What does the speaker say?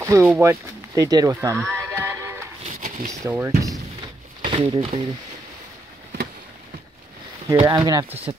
Clue what they did with them. He still works. Here, I'm gonna have to sit.